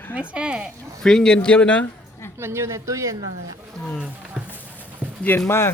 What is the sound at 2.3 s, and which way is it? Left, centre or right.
Speech, right.